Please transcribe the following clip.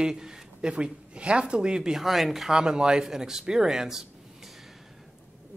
If we have to leave behind common life and experience,